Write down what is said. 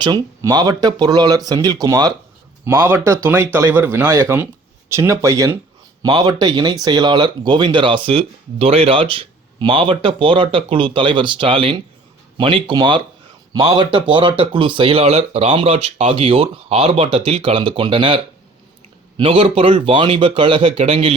மற்றும் மாவட்ட பொருளாளர் செந்தில்குமார், மாவட்ட துணைத் தலைவர் விநாயகம் சின்னப்பையன், மாவட்ட இணை செயலாளர் கோவிந்தராசு துரைராஜ், மாவட்ட போராட்டக்குழு தலைவர் ஸ்டாலின் மணிக்குமார், மாவட்ட போராட்டக்குழு செயலாளர் ராம்ராஜ் ஆகியோர் ஆர்ப்பாட்டத்தில் கலந்து கொண்டனர். நுகர்பொருள் வாணிப கழக கிடங்கில்.